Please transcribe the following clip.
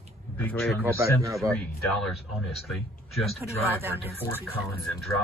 Big Chungus sent $3. Honestly, just drive her to Fort Collins and drop.